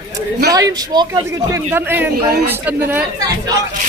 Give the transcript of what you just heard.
Brian Schwalk had a good game, didn't he? And goals in the net.